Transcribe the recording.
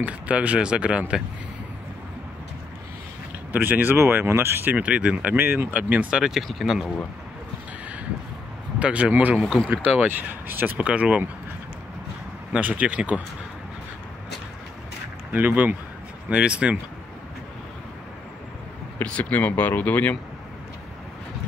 Также за гранты. Друзья, не забываем о нашей системе трейд-ин. Обмен старой техники на новую. Также можем укомплектовать, сейчас покажу вам нашу технику любым навесным прицепным оборудованием.